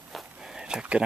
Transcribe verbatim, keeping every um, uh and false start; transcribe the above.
Check it.